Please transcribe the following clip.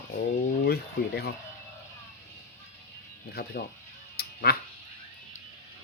โอ้ยคุยได้ครับ นะครับพี่น้อง มา